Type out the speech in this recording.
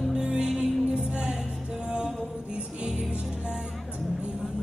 Wondering if after all these years you'd like to meet.